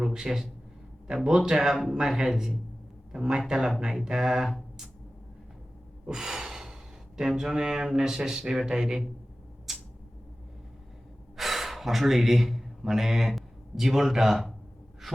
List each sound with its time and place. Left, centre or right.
0.0 s a man's voice: centre
6.1 s gasp: centre
7.2 s speech: centre
9.7 s a sound: centre
11.3 s speech: centre
15.0 s gasp: centre